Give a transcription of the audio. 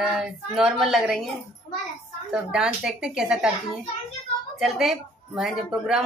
Normal लग रही हैं। तो डांस देखते हैं कैसा करती हैं। चलते हैं वहाँ जो प्रोग्राम।